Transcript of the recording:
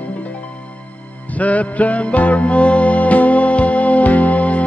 September morn.